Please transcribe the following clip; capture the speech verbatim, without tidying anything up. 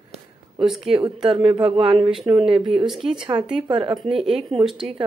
उसके उत्तर में भगवान विष्णु ने भी उसकी छाती पर अपनी एक मुष्टि का।